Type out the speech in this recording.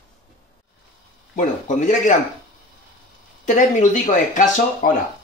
Bueno, cuando ya le quedan 3 minuticos escasos, ahora.